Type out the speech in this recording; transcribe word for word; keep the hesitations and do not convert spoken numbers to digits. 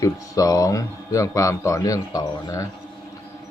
จุดสอง เรื่องความต่อเนื่องต่อนะ